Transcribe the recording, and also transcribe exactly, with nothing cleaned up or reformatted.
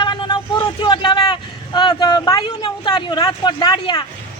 લેવાનું નવ પૂરું થયું એટલે હવે અ, તો બાયુને ઉતાર્યું રાજકોટ દાડિયા.